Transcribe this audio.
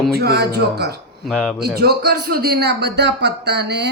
જો આ જોકર. એ જોકર સુધીના બધા પત્તાને.